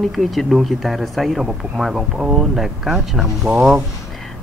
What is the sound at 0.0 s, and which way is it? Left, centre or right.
Speech, centre.